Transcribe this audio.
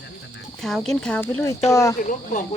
ข้าวกินข้าวไปลุยต่อ